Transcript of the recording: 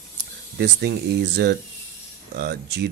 This thing is